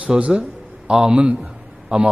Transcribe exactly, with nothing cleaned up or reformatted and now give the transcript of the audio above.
So'zi omin.